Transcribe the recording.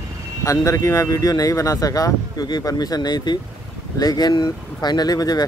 अंदर की मैं वीडियो नहीं बना सका क्योंकि परमिशन नहीं थी, लेकिन फाइनली मुझे।